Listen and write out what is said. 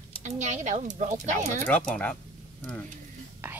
Ăn nhai cái đậu rột cái hả? Đậu nó rớp ngon đó. Ừ.